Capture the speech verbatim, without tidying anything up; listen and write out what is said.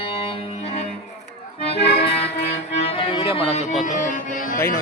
Video ಮಾಡೋ ಸ್ವಲ್ಪ ಹೊತ್ತು ಕೈ ನೋವು.